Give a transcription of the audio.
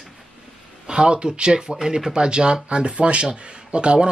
How to check for any paper jam and the function. Okay, I want